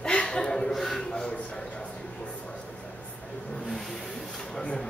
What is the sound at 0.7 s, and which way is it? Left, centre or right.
Speech, centre.